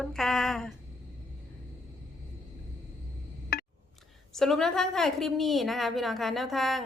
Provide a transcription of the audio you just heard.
ค่ะ สรุปแนวทางถ่ายคลิปนี้นะคะ พี่น้องคะแนวทาง